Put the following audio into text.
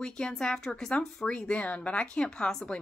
Weekends after, because I'm free then, but I can't possibly